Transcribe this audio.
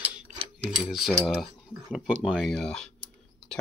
is I'm going to put my